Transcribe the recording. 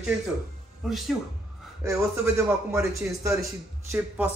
Vicențiu. Nu știu. O să vedem acum are ce în stare și ce poate.